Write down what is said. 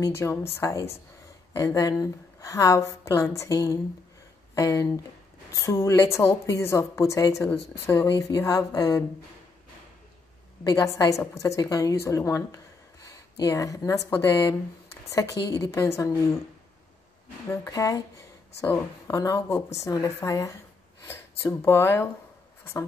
Medium size, and then half plantain and two little pieces of potatoes. So if you have a bigger size of potato, you can use only one. Yeah, and as for the turkey, it depends on you. Okay, so I'll now go put it on the fire to boil for some.